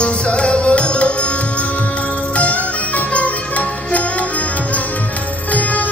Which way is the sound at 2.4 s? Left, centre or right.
Left.